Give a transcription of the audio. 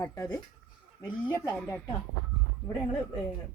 കേട്ടോ. വലിയ പ്ലാന്റ് കേട്ടോ. ഇവിടെ ഞങ്ങൾ.